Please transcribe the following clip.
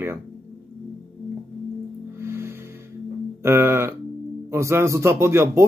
Och sen så tappade jag bort.